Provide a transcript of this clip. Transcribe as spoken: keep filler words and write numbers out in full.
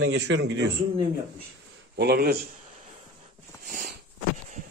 Geçiyorum gidiyorum. Yosun nem yapmış. Olabilir.